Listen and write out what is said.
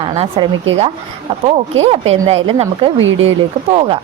കാണാൻ ശ്രമിക്കുക. അപ്പോൾ ഓക്കെ, അപ്പോൾ എന്തായാലും നമുക്ക് വീഡിയോയിലേക്ക് പോകാം.